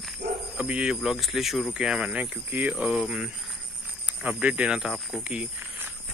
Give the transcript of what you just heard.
अभी ये ब्लॉग इसलिए शुरू किया है मैंने क्योंकि अपडेट देना था आपको कि।